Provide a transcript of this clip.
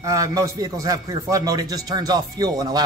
Most vehicles have clear flood mode. It just turns off fuel and allows